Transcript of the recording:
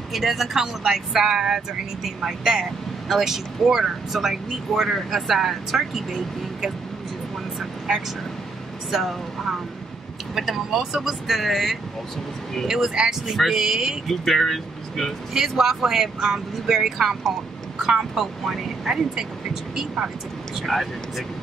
It doesn't come with like sides or anything like that unless you order. So like we ordered a side of turkey bacon because we just wanted something extra. So, but the mimosa was good. Mimosa was good. It was actually Fresh big. Blueberries was good. His waffle had blueberry compote on it. I didn't take a picture. He probably took a picture. I didn't take a